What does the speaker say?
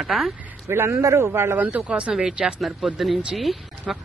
వీళ్ళందరూ వాళ్ళ వంతు కోసం వెయిట్ చేస్తున్నారు పొద్దు నుంచి.